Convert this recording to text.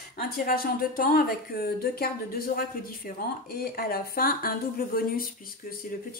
Un tirage en deux temps avec deux cartes de deux oracles différents et à la fin un double bonus puisque c'est le petit